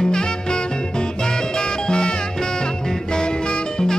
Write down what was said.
(no speech)